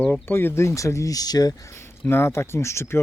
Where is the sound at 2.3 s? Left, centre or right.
Left.